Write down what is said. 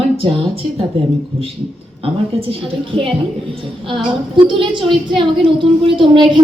আমার যা আছে তাতে আমি খুশি। আমার কাছে সেটা খুব আমি খেয়ালি। ভালো লেগেছে। পুতুলের চরিত্রে আমাকে নতুন করে তোমরা এখানে।